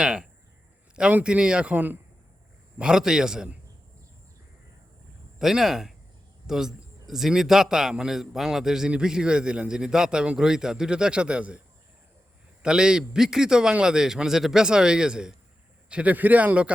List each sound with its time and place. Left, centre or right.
0.0 s a sound: centre
1.2 s a man's voice: centre
2.7 s a man's voice: centre
5.4 s a man's voice: centre
12.6 s a man's voice: centre